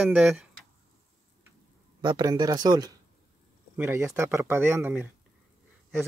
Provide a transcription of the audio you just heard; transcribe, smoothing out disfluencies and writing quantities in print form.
Va a prender azul. Mira, ya está parpadeando, mira. Es